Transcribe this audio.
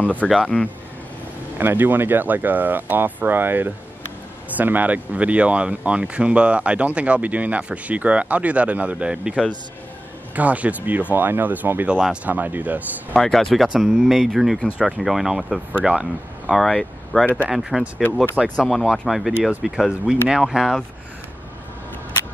The Forgotten. And I do want to get like a off-ride cinematic video on Kumba. I don't think I'll be doing that for SheiKra. I'll do that another day because, gosh, it's beautiful. I know this won't be the last time I do this. All right, guys, we got some major new construction going on with the Forgotten. All right, right at the entrance, it looks like someone watched my videos because we now have